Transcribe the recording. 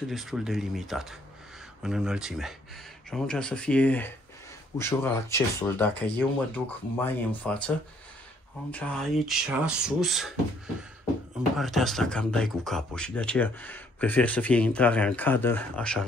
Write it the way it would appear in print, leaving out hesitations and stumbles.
Destul de limitat în înălțime. Și atunci să fie ușor accesul. Dacă eu mă duc mai în față, atunci aici, sus, în partea asta cam dai cu capul și de aceea prefer să fie intrarea în cadă așa.